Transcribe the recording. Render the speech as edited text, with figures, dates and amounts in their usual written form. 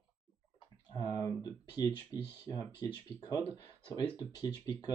the PHP code. So is the PHP code.